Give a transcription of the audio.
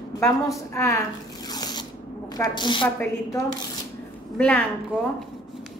Vamos a buscar un papelito blanco.